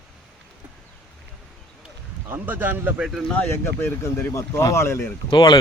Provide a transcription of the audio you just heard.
அந்த சேனலில் போயிட்டுன்னா எங்கே போயிருக்குன்னு தெரியுமா? தோவாளையில் இருக்கும். தோவாளை.